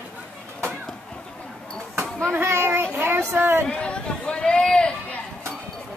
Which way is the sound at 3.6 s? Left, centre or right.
Centre.